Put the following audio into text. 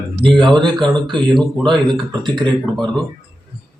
ನೀವು ಯಾವುದೇ ಕಾರಣಕ್ಕೂ ಏನೂ ಕೂಡ ಇದಕ್ಕೆ ಪ್ರತಿಕ್ರಿಯೆ ಕೊಡಬಾರ್ದು.